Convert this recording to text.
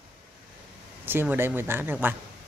Chim MD18 nha các bạn.